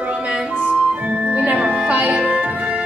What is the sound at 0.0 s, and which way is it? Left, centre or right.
Music, right.